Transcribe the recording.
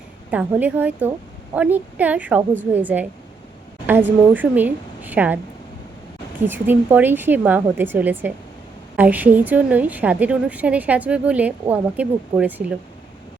তাহলে হয়তো অনেকটা সহজ হয়ে যায়। আজ মৌসুমীর স্বাদ, কিছুদিন পরেই সে মা হতে চলেছে, আর সেই জন্যই স্বাদের অনুষ্ঠানে সাজবে বলে ও আমাকে বুক করেছিল।